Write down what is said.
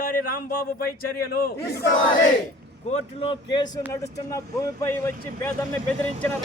రాంబాబుపై చర్యలు. కోర్టులో కేసు నడుస్తున్న భూమిపై వచ్చి పేదల్ని బెదిరించిన.